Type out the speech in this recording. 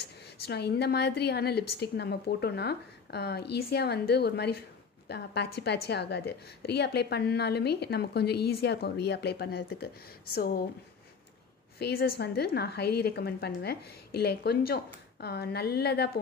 So நான் இந்த மாதிரியான லிப்ஸ்டிக் நம்ம போட்டோன்னா ஈஸியாக வந்து ஒரு மாதிரி பேட்சி பேட்சி ஆகாது. ரீஅப்ளை பண்ணாலுமே நமக்கு கொஞ்சம் ஈஸியாக இருக்கும் ரீஅப்ளை பண்ணுறதுக்கு. ஸோ ஃபேஸஸ் வந்து நான் ஹைலி ரெக்கமெண்ட் பண்ணுவேன். இல்லை கொஞ்சம் நல்லதாக.